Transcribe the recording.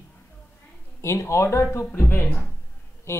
In order to prevent.